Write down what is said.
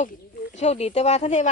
โชคดีแต่ว่าท่านได้